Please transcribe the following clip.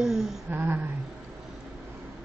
Ai.